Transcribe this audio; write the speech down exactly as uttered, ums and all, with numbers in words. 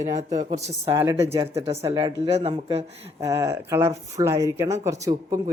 അതിനകത്ത് കുറച്ച് സാലഡും ചേർത്തിട്ട്, സലാഡിൽ നമുക്ക് കളർഫുള്ളായിരിക്കണം, കുറച്ച് ഉപ്പും.